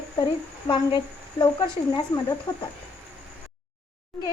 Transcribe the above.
तरी वांगे लवकर शिजण्यास मदत होतात. वांगे.